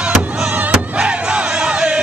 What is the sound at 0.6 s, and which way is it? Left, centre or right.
Crowd, right.